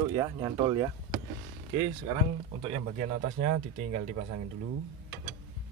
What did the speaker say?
Ya, nyantol ya. Oke, sekarang untuk yang bagian atasnya ditinggal dipasangin dulu.